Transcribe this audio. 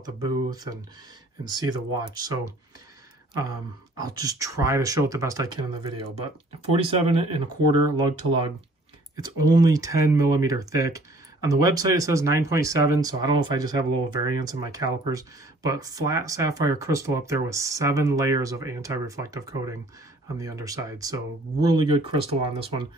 The booth and see the watch. So I'll just try to show it the best I can in the video, but 47 and a quarter lug to lug. It's only 10 millimeter thick. On the website, it says 9.7, so I don't know if I just have a little variance in my calipers, but flat sapphire crystal up there with 7 layers of anti-reflective coating on the underside. So really good crystal on this one.